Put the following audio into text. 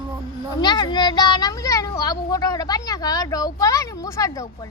નમી જાય ને Abu photo photo પાડી નાખે, જવું પડે ને મુસા જવું પડે.